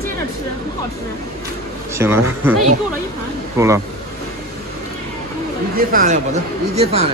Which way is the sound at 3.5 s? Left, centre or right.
Centre.